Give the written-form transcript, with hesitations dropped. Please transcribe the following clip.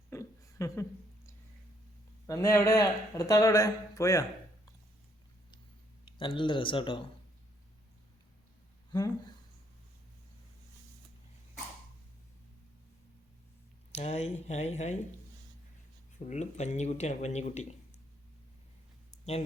വന്നേ, എവിടെ അടുത്താളെവിടെ പോയാ? നല്ല രസാട്ടോ. Hi hi hi. Full പഞ്ഞിക്കുട്ടിയാണ്, പഞ്ഞിക്കുട്ടി. ഞാൻ.